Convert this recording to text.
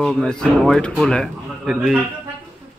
Machine wait full है, फिर भी।